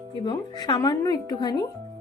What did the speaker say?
এবং সামান্য একটুখানি।